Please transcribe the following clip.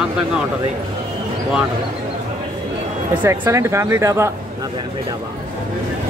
ప్రశాంతంగా ఉంటుంది, బాగుంటుంది. It's excellent family dhaba. నా ఫ్యామిలీ డాబా.